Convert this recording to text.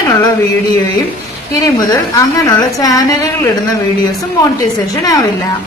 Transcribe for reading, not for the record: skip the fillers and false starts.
അങ്ങനെയുള്ള വീഡിയോയും ഇനി മുതൽ അങ്ങനെയുള്ള ചാനലുകൾ ഇടുന്ന വീഡിയോസും മോണിറ്റൈസേഷൻ ആവില്ല.